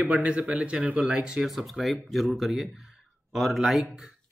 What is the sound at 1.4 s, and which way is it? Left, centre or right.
Speech, centre.